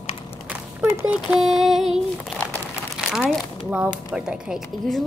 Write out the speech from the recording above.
Birthday cake! I love birthday cake. Usually